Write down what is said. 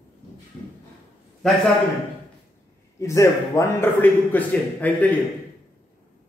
That's argument. It's a wonderfully good question, I'll tell you.